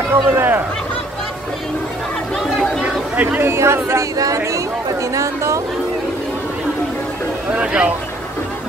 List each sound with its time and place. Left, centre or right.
0.1 s speech: right
2.3 s chatter: centre
3.2 s speech: right
3.4 s speech: right
4.2 s a woman's voice: right
7.5 s speech: centre